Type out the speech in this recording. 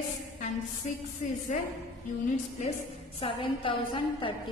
And 6 is a units place, 7030.